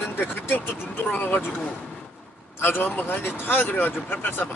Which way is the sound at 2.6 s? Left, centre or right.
Left.